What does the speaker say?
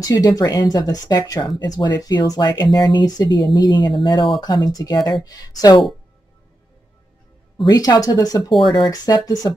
Two different ends of the spectrum is what it feels like, and there needs to be a meeting in the middle, a coming together. So reach out to the support or accept the support.